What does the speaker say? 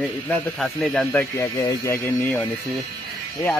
इतना तो खास नहीं जानता क्या क्या है क्या क्या नहीं होने से। ये।